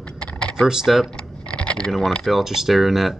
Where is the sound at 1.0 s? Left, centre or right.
Centre.